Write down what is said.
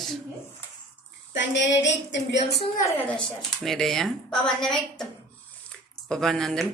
Ben de nereye gittim biliyor musunuz arkadaşlar? Nereye? Babaanneme gittim. Babaannen de mi?